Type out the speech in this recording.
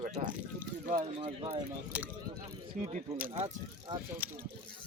বেটা। ভাই মাছ, ভাই মাছ, সিটি তোলেন। আচ্ছা আচ্ছা।